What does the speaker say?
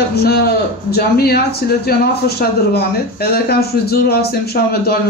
Në xhamia, cilët janë afër Shadërvanit, edhe kanë shfrytëzuar rastin për shembull me dalë.